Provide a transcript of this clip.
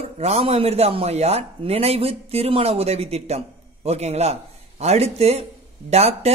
ராமாமிர்த அம்மையார் நினைவு திருமண உதவி திட்டம். ஓகேங்களா? அடுத்து டாக்டர்.